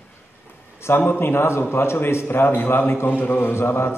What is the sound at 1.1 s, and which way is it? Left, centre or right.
A man's voice, left.